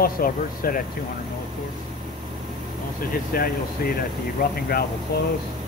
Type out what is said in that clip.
Crossover set at 200 millitorrs. Once it hits that, you'll see that the roughing valve will close.